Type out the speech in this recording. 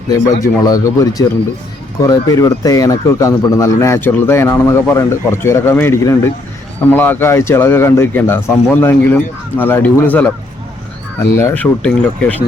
ബജ്ജി മുളകൊക്കെ പൊരിച്ചിട്ടുണ്ട്. കുറേ പേര് ഇവിടെ തേനൊക്കെ വെക്കാൻ നിൽപ്പുണ്ട്. നല്ല നാച്ചുറൽ തേനാണെന്നൊക്കെ പറയുന്നുണ്ട്. കുറച്ച് പേരൊക്കെ മേടിക്കുന്നുണ്ട്. നമ്മൾ ആ കാഴ്ചകളൊക്കെ കണ്ടു നിൽക്കേണ്ട. സംഭവം എന്തെങ്കിലും നല്ല അടിപൊളി സ്ഥലം, നല്ല ഷൂട്ടിംഗ് ലൊക്കേഷൻ.